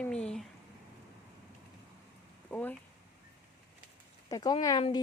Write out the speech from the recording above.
มี โอ้ย แต่ก็งามดี